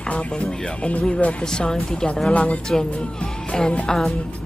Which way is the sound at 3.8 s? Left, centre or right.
Centre.